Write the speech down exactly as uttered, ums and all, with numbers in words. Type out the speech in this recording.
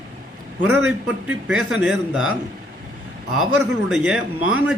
பிறரை பற்றி பேச நேர்ந்தால் அவர்களுடைய மான.